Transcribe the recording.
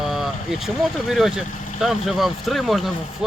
Якщо мото берете, там вже вам в три можна.